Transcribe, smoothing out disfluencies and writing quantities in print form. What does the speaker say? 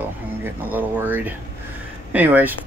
I'm getting a little worried. Anyways,